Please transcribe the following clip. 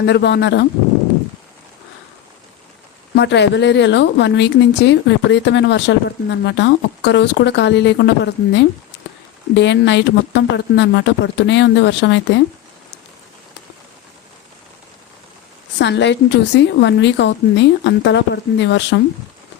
అందరు బాగున్నారా? మా ట్రైబల్ ఏరియాలో 1 వీక్ నుంచి విపరీతమైన వర్షాలు పడుతుందన్నమాట. ఒక్కరోజు కూడా ఖాళీ లేకుండా పడుతుంది. Day and night మొత్తం పడుతుంది అనమాట. పడుతూనే ఉంది వర్షం అయితే. సన్లైట్ని చూసి 1 వీక్ అవుతుంది, అంతలా పడుతుంది వర్షం.